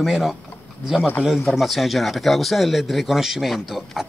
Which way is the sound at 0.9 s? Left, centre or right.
Left.